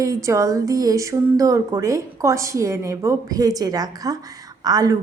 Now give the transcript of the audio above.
এই জল দিয়ে সুন্দর করে কষিয়ে নেব ভেজে রাখা আলু।